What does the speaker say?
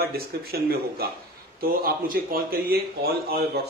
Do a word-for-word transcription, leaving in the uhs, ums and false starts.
Description में होगा। तो आप मुझे कॉल करिए, कॉल और।